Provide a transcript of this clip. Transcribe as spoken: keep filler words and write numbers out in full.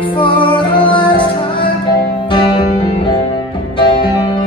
For the last time.